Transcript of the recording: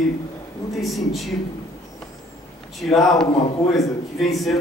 Não tem sentido tirar alguma coisa que vem sendo